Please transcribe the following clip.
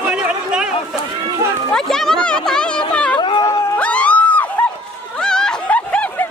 Camera यता यता।